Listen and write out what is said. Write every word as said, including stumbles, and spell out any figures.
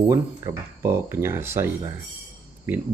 បួនរបស់ពកបញ្ញាសីបាទមាន។